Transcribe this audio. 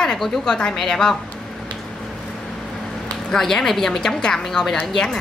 Nè cô chú coi tay mẹ đẹp không? Rồi dán này bây giờ mày chống cằm mày ngồi mày đợi dán nè.